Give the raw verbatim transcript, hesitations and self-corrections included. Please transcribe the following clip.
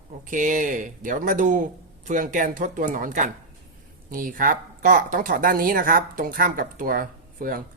โอเค เดี๋ยวมาดูเฟืองแกนทดตัวหนอนกัน นี่ครับ ก็ต้องถอดด้านนี้นะครับ ตรงข้ามกับตัวเฟือง